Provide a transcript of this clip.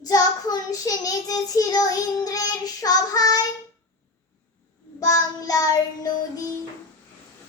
যখন সে নেচেছিল ইন্দ্রের সভায়, বাংলার নদী।